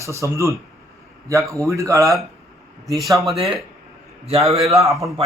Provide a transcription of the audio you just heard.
असं समजून ज्या कोविड काळात देशामध्ये ज्या वेळेला आपण.